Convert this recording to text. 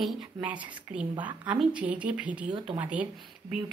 এই massage cream বা আমি যে যে ভিডিও তোমাদের বিউটি।